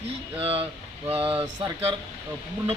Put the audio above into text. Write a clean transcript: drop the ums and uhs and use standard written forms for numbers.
की सरकार पूर्ण.